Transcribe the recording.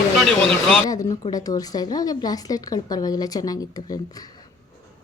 ಅದನ್ನು ಕೂಡ ತೋರಿಸ್ತಾ ಇದ್ರು. ಹಾಗೆ ಬ್ರಾಸ್ಲೆಟ್ಗಳು ಪರವಾಗಿಲ್ಲ, ಚೆನ್ನಾಗಿತ್ತು ಫ್ರೆಂಡ್ಸ್.